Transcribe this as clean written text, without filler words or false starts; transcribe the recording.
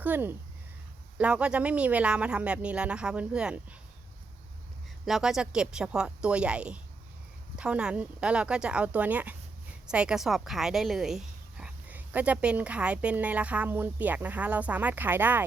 ขึ้น เราก็จะไม่มีเวลามาทำแบบนี้แล้วนะคะเพื่อนๆ เราก็จะเก็บเฉพาะตัวใหญ่ เท่านั้น แล้วเราก็จะเอาตัวเนี้ย ใส่กระสอบขายได้เลยค่ะ ก็จะเป็นขายเป็นในราคามูลเปียกนะคะ เราสามารถขายได้